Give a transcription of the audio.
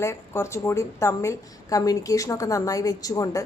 കുറച്ചും കൂടി തമ്മിൽ കമ്മ്യൂണിക്കേഷനൊക്കെ നന്നായി വെച്ചുകൊണ്ട്.